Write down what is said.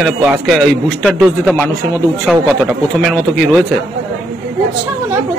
আজকে এই booster dose দিতে মানুষের মধ্যে উৎসাহ কতটা, প্রথমের মতো কি রয়েছে? উৎসাহ না।